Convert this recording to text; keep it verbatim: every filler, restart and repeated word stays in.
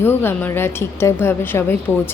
হোক, আমরা ঠিকঠাকভাবে সবাই পৌঁছে।